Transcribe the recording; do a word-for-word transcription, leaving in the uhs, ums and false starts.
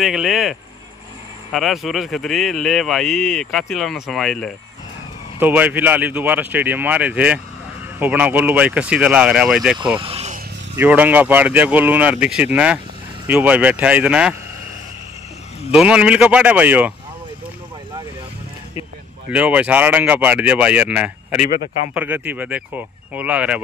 देख ले। अरे सूरज खत्री ले भाई काची लाना समाइल है। तो भाई फिलहाल दोबारा स्टेडियम मारे थे, वो अपना गोलू भाई कस्सी तो लाग रहा भाई। देखो यो डंगा पाड़ दिया गोलू ने दीक्षित ने, यो भाई बैठा इतना दोनों ने मिलकर पाड़ा भाई यो। ले भाई सारा डंगा पाड़ दिया भाई यार ने। अरे तो काम पर गति भाई देखो वो लाग रहा है।